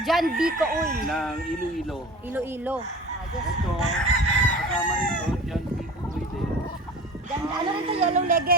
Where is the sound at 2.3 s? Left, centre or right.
Centre.